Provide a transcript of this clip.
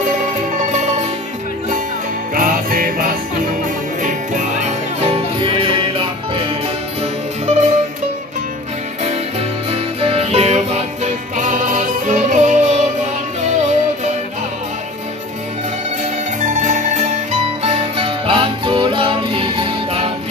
Ca sei pasturi quannu ti l'affettu. Iu fazzu e spassu comu a nu dannatu. Tantu la vita